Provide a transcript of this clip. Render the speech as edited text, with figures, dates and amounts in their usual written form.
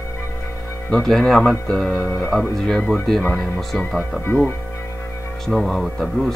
Donc لهنا عملت j'ai abordé معناها notion تاع التابلو. شنو هو التابلو؟